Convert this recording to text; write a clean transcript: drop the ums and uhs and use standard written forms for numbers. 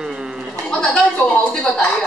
我特登做好啲個底啊。